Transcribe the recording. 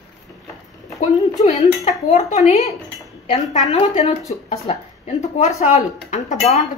కొంచెం ఎంత కూరతోని ఎంత అన్నమో తినొచ్చు, అసలు ఎంత కూర చాలు, అంత బాగుంటుంది.